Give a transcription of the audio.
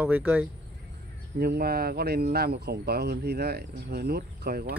Với cây. Nhưng mà có nên làm một khổng to hơn thì lại hơi nút cây quá.